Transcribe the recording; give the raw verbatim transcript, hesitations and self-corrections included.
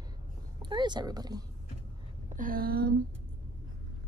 Where is everybody? Um.